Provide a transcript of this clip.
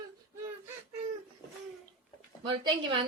머리 땡기면 안.